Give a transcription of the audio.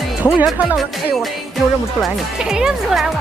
同学看到了，哎呦我又认不出来你。谁认不出来我？